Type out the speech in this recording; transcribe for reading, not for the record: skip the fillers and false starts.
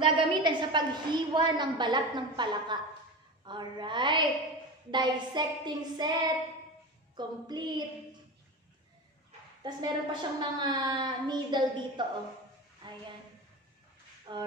Gagamitin sa paghiwa ng balat ng palaka. Alright. Dissecting set. Complete. Tapos meron pa siyang mga needle dito, oh. Ayan.